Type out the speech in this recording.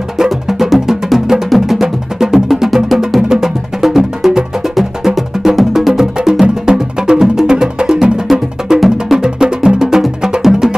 (no speech)